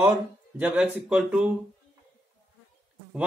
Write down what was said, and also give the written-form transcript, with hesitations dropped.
और जब x equal to